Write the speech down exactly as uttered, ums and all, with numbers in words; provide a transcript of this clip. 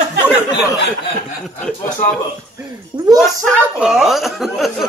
What's up? What's up? What's up?